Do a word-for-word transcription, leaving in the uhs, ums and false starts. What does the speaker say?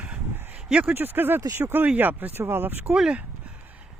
Я хочу сказати, що коли я працювала в школі,